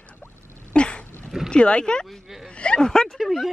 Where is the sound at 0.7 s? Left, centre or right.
Left.